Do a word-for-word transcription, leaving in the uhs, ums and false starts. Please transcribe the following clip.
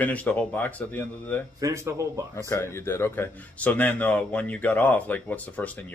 Finish the whole box at the end of the day? Finish the whole box. Yeah. Okay, you did. Okay. So then uh, when you got off, like, what's the first thing you